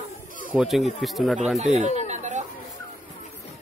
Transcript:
Coaching ఇప్పిస్తున్నటువంటి.